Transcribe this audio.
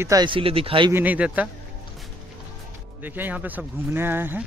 इसीलिए दिखाई भी नहीं देता। देखिए यहाँ पे सब घूमने आए हैं।